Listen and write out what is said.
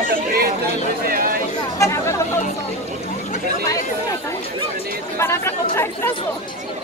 Preta, R$2. Parar pra comprar atrasou.